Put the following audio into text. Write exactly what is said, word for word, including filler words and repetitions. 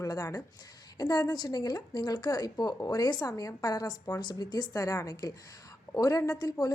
ഉള്ളതാണ്. എന്താണെന്ന് വെച്ചിട്ടുണ്ടെങ്കിൽ, നിങ്ങൾക്ക് ഇപ്പോൾ ഒരേ സമയം പല റെസ്പോൺസിബിലിറ്റീസ് തരാണെങ്കിൽ ഒരെണ്ണത്തിൽ പോലും.